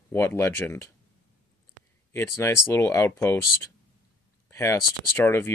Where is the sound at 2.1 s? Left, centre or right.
Centre.